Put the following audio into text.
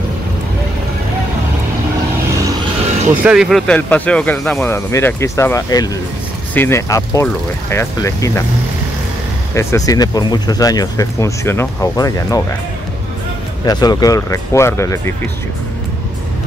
Usted disfruta del paseo que le andamos dando. Mira, aquí estaba el cine Apolo, allá hasta la esquina. Este cine por muchos años se funcionó, ahora ya no, ¿verdad? Ya solo quedó el recuerdo del edificio.